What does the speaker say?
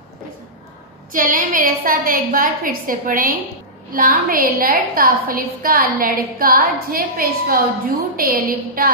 चलें मेरे साथ एक बार फिर से पढ़ें। लाम रे लड़, काफ अलिफ का लड़का, झे पेश वाव जू, टे अलिफ टा।